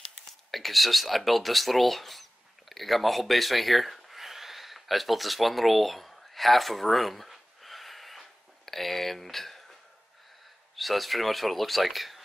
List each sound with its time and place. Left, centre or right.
0.3 s speech: centre
2.7 s a sound: centre
10.8 s speech: centre